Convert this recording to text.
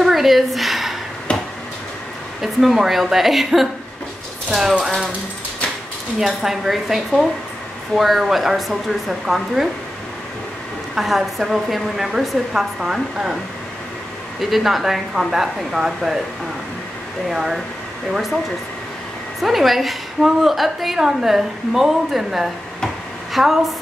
Whatever it is, it's Memorial Day. So, yes, I'm very thankful for what our soldiers have gone through. I have several family members who have passed on. They did not die in combat, thank God, but they were soldiers. So anyway, want a little update on the mold in the house.